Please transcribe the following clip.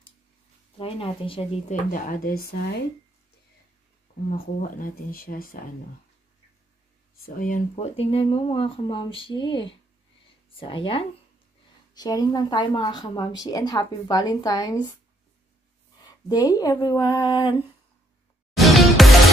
Try natin siya dito in the other side. Kung makuha natin siya sa ano. So, ayan po. Tingnan mo mga kamamshi. So, ayan. Sharing lang tayo mga kamamshi. And happy Valentine's Day, everyone!